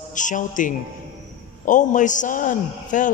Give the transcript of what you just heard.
shouting, "Oh, my son fell.